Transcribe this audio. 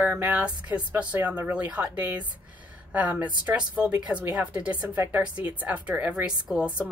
Wear a mask, especially on the really hot days. It's stressful because we have to disinfect our seats after every school. So